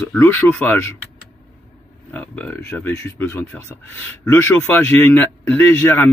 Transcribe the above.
Le chauffage. Ah, bah, j'avais juste besoin de faire ça. Le chauffage, il y a une légère.